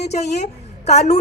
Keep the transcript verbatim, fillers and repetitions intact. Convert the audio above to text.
चाहिए। कानून।